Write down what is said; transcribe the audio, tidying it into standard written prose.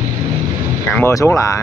Ngăn mưa xuống là.